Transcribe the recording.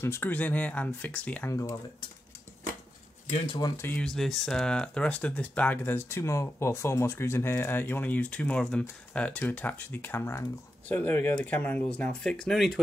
Some screws in here and fix the angle of it. You're going to want to use this, the rest of this bag. There's two more, well, four more screws in here. You want to use two more of them to attach the camera angle. So there we go, the camera angle is now fixed. No need to